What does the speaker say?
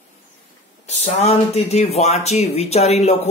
શાંતિથી વાંચી વિચારી લખો.